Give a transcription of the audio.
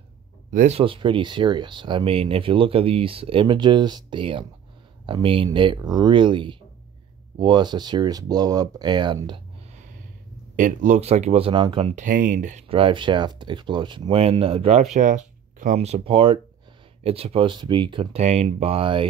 This was pretty serious. I mean, if you look at these images, damn. I mean, it really was a serious blow up, and it looks like it was an uncontained driveshaft explosion. When a drive shaft comes apart, it's supposed to be contained by